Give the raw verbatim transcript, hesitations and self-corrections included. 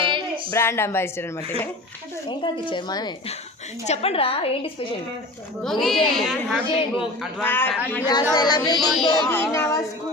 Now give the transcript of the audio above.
Brand ambassador అనమాట. ఏం కాదు టీచర్, మనమే చెప్పండి రా, ఏంటి special? Celebrating Bhogi in our school.